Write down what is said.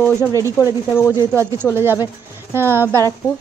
ওইসব রেডি করে দিতে হবে, ও যেহেতু আজকে চলে যাবে ব্যারাকপুর।